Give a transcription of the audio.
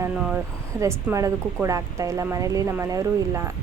ನಾನು ರೆಸ್ಟ್ ಮಾಡೋದಕ್ಕೂ ಕೂಡ ಆಗ್ತಾಯಿಲ್ಲ. ಮನೇಲಿ ನಮ್ಮ ಮನೆಯವರು ಇಲ್ಲ.